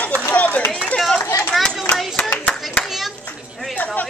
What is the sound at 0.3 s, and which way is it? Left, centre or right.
Run, left.